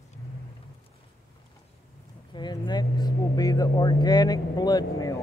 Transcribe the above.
Okay, and next will be the organic blood meal.